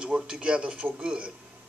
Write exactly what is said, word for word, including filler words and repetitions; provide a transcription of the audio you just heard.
Work together for good.